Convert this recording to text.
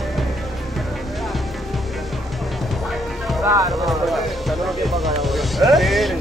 Claro.